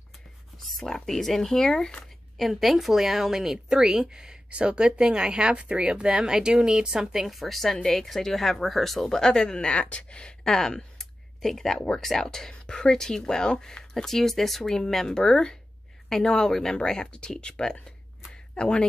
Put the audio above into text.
Slap these in here, and thankfully I only need 3, so good thing I have 3 of them. I do need something for Sunday because I do have rehearsal, but other than that, I think that works out pretty well. Let's use this remember. I know I'll remember I have to teach, but I want to